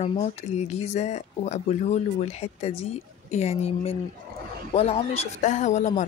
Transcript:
أهرامات الجيزة وأبو الهول والحتة دي يعني من ولا عمري شفتها ولا مرة.